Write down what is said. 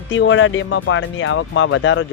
દાંતીવાડા ડેમમાં પાણીની આવકમાં વધારો.